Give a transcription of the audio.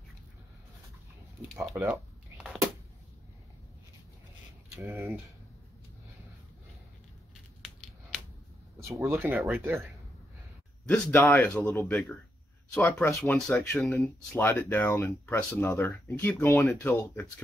Pop it out. And that's what we're looking at right there. This die is a little bigger. So I press one section and slide it down and press another and keep going until it's